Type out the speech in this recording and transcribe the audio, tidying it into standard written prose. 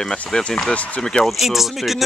Mestadels inte så mycket odds. Inte så mycket.